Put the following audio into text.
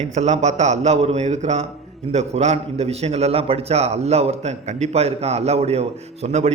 Science எல்லாம் பார்த்தா அல்லாஹ் ஒருவன் இருக்கிறான், இந்த குரான் இந்த விஷயங்கள் எல்லாம் படித்தா அல்லாஹ் ஒருத்தன் கண்டிப்பாக இருக்கான், அல்லாஹ்வுடைய சொன்னபடி.